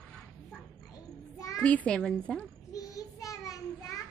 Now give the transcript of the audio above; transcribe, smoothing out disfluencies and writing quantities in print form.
Five za. 3 sevens are. 3 sevens are.